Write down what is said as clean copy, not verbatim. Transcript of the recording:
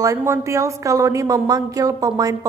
Selain Montiel, Scaloni memanggil pemain-pemain